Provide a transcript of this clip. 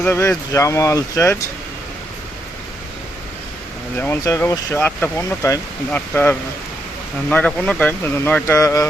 যাবে জামাল চার। জামাল চার অবশ্য 8টা 15 টাইম, 8টার 9টা 15 টাইম, কিন্তু 9টা।